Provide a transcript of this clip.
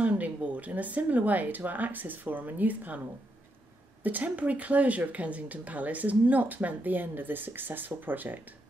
Sounding board in a similar way to our Access Forum and Youth Panel. The temporary closure of Kensington Palace has not meant the end of this successful project.